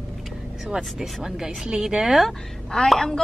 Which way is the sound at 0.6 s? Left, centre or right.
Centre.